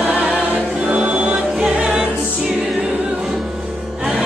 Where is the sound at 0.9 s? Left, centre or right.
Right.